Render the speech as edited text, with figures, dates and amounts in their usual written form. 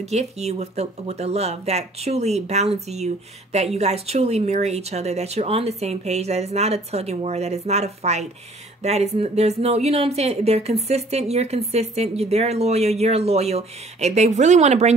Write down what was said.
Gift you with the love that truly balances you, that you guys truly mirror each other, that you're on the same page, that is not a tug and war, that is not a fight, that is, there's no, you know what I'm saying? They're consistent, you're consistent, they're loyal, you're loyal. They really want to bring